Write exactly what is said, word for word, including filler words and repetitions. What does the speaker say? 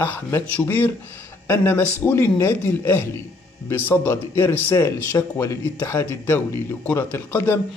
أحمد شوبير أن مسؤولي النادي الأهلي بصدد إرسال شكوى للاتحاد الدولي لكرة القدم.